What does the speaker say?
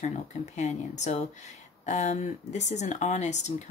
Eternal companion. So this is an honest and